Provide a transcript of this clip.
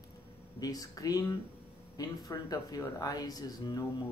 The screen in front of your eyes is no more.